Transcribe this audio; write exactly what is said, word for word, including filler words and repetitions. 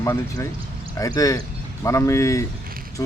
సంబంధించినవి. అయితే మనం ఈ.